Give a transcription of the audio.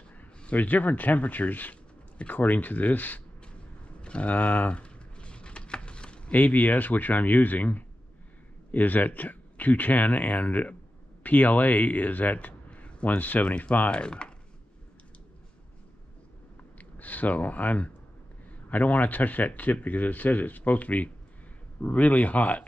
There's different temperatures according to this. ABS, which I'm using, is at 210 and PLA is at 175. So I don't want to touch that tip because it says it's supposed to be really hot.